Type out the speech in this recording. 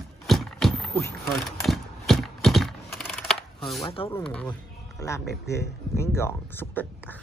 Ui, hơi hơi quá tốt luôn mọi người. Cái lam đẹp ghê, ngắn gọn, xúc tích.